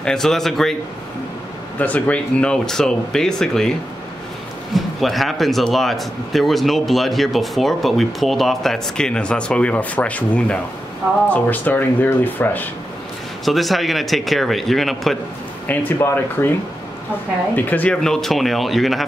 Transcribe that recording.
And so that's a great note. So basically, what happens a lot, there was no blood here before, but we pulled off that skin, and that's why we have a fresh wound now. Oh. So we're starting literally fresh. So this is how you're gonna take care of it. You're gonna put antibiotic cream. Okay. Because you have no toenail, you're gonna have